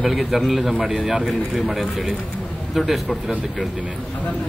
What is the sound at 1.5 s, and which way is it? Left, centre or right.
A man's voice, centre.